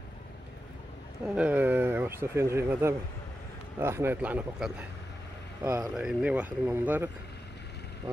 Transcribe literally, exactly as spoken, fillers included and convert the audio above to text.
آه واش فين جينا دابا؟ آه حنا طلعنا فوق هاد آه لاني واحد المنظر.